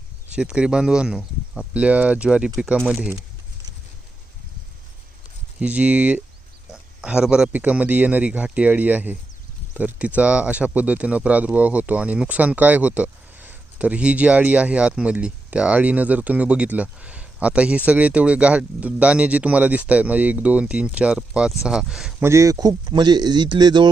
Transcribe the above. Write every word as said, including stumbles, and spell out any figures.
शेतकरी बांधवांनो, आपल्या ज्वारी पिकामध्ये ही जी हरभरा पिकामध्ये येणारी घाटी अळी आहे, तर तिचा अशा पद्धतीनं प्रादुर्भाव होतो आणि नुकसान काय होतं, तर ही जी अळी आहे आतमधली, त्या अळीनं जर तुम्ही बघितलं, आता हे सगळे तेवढे घाट दाणे जे तुम्हाला दिसत आहेत, म्हणजे एक दोन तीन चार पाच सहा, म्हणजे खूप म्हणजे इथले जवळ.